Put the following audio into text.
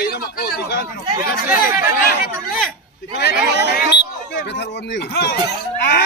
Better warning.